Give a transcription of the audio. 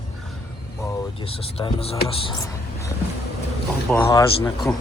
По аудіосистемі зараз. У багажнику.